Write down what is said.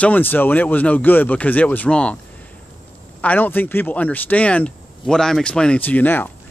So-and-so and it was no good because it was wrong. I don't think people understand what I'm explaining to you now.